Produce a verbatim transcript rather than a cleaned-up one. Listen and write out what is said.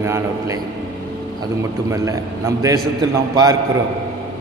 மாணவர்களே, அது மட்டுமல்ல, நம் தேசத்தில் நாம் பார்க்கிறோம்.